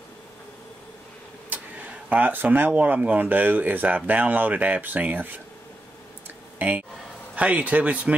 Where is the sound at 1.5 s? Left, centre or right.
Centre.